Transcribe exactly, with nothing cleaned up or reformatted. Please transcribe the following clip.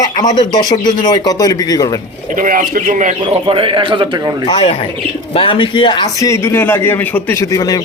আমাদের দর্শকদের জন্য ভাই কত হলে বিক্রি করবেন? এটা ভাই আজকের জন্য একবার অফারে এক হাজার টাকা অনলি। আয় হায় ভাই, আমি কি আছি এই দুনিয়া নাকি আমি সত্যি সত্যি মানে।